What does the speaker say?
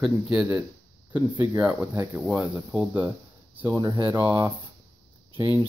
Couldn't get it, couldn't figure out what the heck it was. I pulled the cylinder head off, changed